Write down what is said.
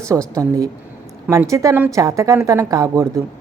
వస్తుంది. మంచితనం చేతకానితనం కాకూడదు.